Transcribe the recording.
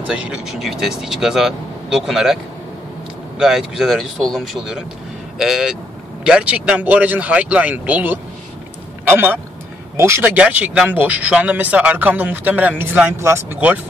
Avantajıyla 3. viteste hiç gaza dokunarak gayet güzel aracı sollamış oluyorum. Gerçekten bu aracın Highline dolu ama boşu da gerçekten boş. Şu anda mesela arkamda muhtemelen Midline Plus bir Golf.